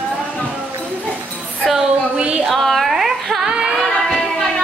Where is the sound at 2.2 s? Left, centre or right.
Right.